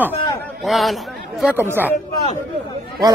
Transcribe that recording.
Voilà. Fais comme ça. Voilà.